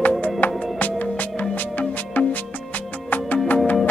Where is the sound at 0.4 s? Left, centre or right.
Left.